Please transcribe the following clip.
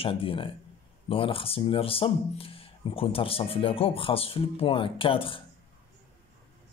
عندي هنايا. Donc أنا خاصني ملي نرسم نكون ترسم في la courbe، خاص في ال point 4.